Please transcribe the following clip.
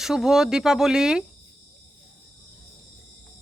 Shubho Deepavali.